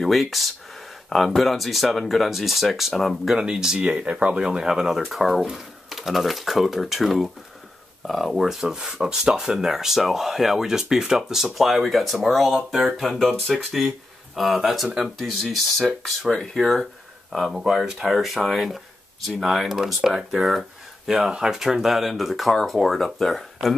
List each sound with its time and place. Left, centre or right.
0.0 s speech: centre
3.3 s speech: centre; by 4.4 s right
4.4 s speech: centre
17.6 s speech: centre
21.1 s speech: centre